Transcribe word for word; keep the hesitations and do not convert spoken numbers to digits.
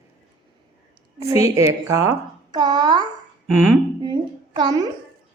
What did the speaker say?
C A ക. ക. ഉം. ഉം, കം.